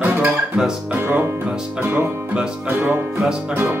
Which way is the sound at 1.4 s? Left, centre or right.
Centre.